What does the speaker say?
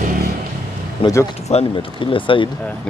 Unajua kitu fulani nimetoka ile side.